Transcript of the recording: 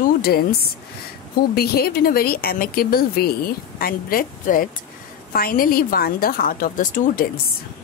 Students who behaved in a very amicable way, and Braithwaite finally won the heart of the students.